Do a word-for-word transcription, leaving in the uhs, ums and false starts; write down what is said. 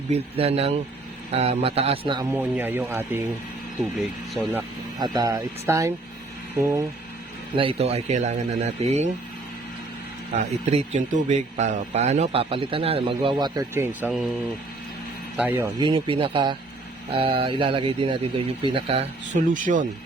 Build na ng ah, mataas na ammonia yung ating tubig. So na, at ah, it's time kung na ito ay kailangan na nating ah, i-treat yung tubig. Pa, paano? Papalitan na, magwa-water change ang tayo. Yun yung pinaka ah, ilalagay din natin doon yung pinaka solution.